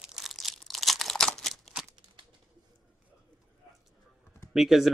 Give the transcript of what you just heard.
Mika.